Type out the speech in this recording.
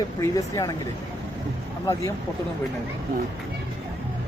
Previously ആണെങ്കിൽ നമ്മളധികം പുറത്തൊന്നും പോയിട്ടുണ്ടായിരുന്നു.